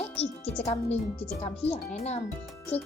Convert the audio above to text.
อีกกิจกรรมหนึ่งกิจกรรมที่อยากแนะนำคือ